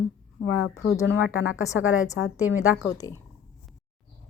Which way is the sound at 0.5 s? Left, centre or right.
Left.